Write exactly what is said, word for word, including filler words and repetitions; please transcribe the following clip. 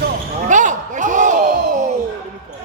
리바운드! 나이스!